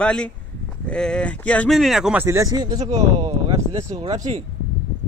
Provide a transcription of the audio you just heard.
Πάλι. Και ας μην είναι ακόμα στη λέσχη, δεν σε έχω γράψει στη λέσχη, σε έχω γράψει.